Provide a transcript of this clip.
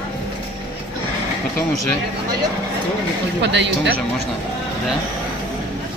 Потом уже Подают, да? Уже можно, да?